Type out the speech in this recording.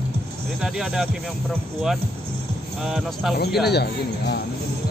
Jadi tadi ada hakim yang perempuan, nostalgia. Gini aja, gini.